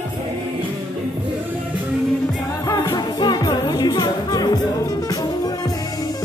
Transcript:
What you got?